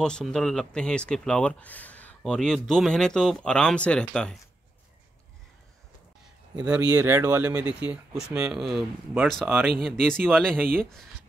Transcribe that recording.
बहुत सुंदर लगते हैं इसके फ्लावर और ये 2 महीने तो आराम से रहता है। इधर ये रेड वाले में देखिए कुछ में बर्ड्स आ रही हैं, देसी वाले हैं ये।